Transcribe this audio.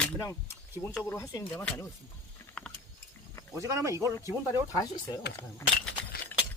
그냥 기본적으로 할 수 있는 데만 다니고 있습니다. 어지간하면 이걸 기본 다리로 다 할 수 있어요. 어지간하면.